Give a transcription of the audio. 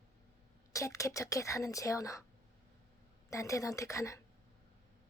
캣 캡처 캣 하는 제 언어. 나한테 선택하는.